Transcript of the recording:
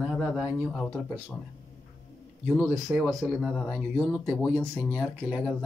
Nada daño a otra persona. Yo no deseo hacerle nada daño. Yo no te voy a enseñar que le hagas